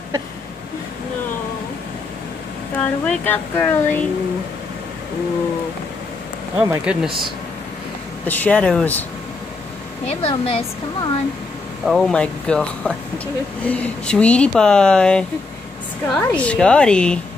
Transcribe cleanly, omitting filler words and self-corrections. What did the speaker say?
No. Gotta wake up, girlie. Ooh. Ooh. Oh my goodness. The shadows. Hey, little miss, come on. Oh my god. Sweetie pie. Scotty. Scotty.